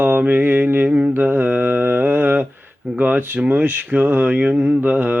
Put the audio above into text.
Kamilimde kaçmış köyünde.